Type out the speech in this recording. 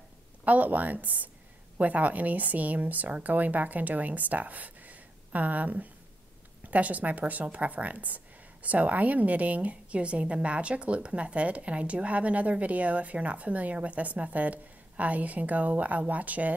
all at once without any seams or going back and doing stuff. That's just my personal preference. So I am knitting using the Magicloop method, and I do have another video if you're not familiar with this method. You can go watch it.